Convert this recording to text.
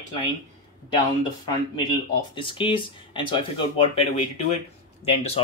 Line down the front middle of this case, and so I figured what better way to do it than to